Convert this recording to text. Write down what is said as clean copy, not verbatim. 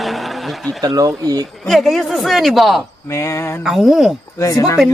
มีติดตลกอีก เอื้อยก็อยู่ซื่อๆนี่บ่ แม่น เอ้า สิบ่เป็น